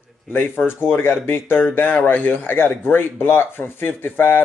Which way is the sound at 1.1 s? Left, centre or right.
Left.